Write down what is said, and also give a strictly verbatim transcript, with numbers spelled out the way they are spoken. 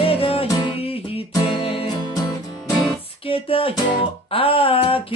描いて見つけたよ。あ。